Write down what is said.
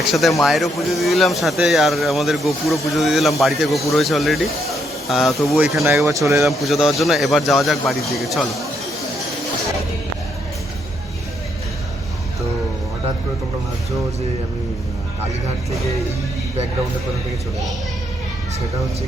একসাথে মায়েরও পুজো দিয়ে দিলাম, সাথে আর আমাদের গোপুরও পুজো দিয়ে দিলাম। বাড়িতে গোপুর রয়েছে অলরেডি, তবুও এখানে একবার চলে এলাম পুজো দেওয়ার জন্য। এবার যাওয়া যাক বাড়ির দিকে, চলো। তো হঠাৎ করে তোমরা ভাবছো যে আমি কালীঘাট থেকে এই ব্যাকগ্রাউন্ডে কোথা থেকে চলে এলাম, সেটা হচ্ছে।